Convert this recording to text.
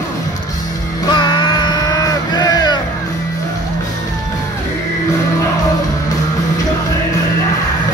5, yeah.